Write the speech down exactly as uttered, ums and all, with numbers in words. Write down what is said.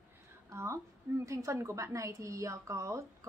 Đó, thành phần của bạn này thì có có.